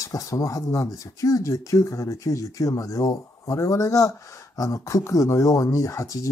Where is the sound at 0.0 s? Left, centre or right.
Left.